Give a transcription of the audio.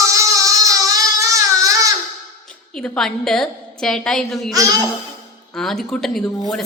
ഇത് പണ്ട് ചേട്ടായിയൊക്കെ വീഡിയോ എടുക്കുമ്പോൾ ആദിക്കുട്ടൻ ഇതുപോലെ.